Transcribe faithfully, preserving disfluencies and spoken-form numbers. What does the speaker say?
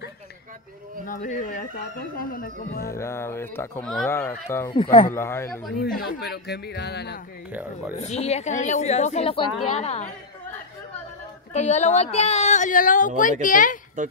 No, digo, ya estaba pensando en acomodar. Mira, está acomodada, está buscando la Hilux. Uy, no, pero qué mirada la que hizo. Qué barbaridad. Sí, es que no le gustó que lo cuenteara. Que yo lo volteé, yo lo cuenteé.